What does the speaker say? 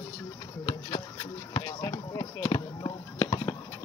Hey, 7-4 silver.